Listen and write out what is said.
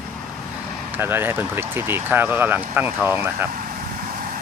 คาดว่าจะให้ผลผลิตที่ดีข้าวก็กำลังตั้งท้องนะครับ